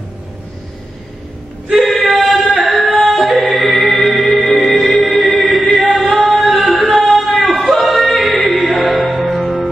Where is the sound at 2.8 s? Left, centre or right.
Centre.